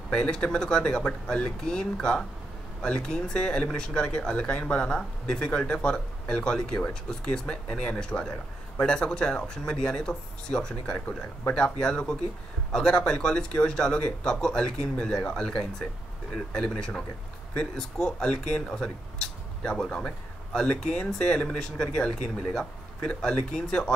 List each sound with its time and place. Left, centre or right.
0.1 s speech: centre